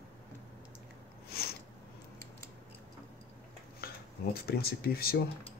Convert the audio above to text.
Вот, в принципе, и все.